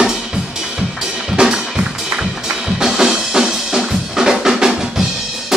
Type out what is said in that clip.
(no speech)